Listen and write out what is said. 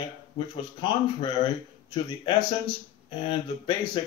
Which was contrary to the essence and the basic.